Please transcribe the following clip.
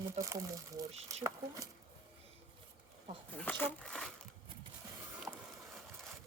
Такому горщику. Пахуче.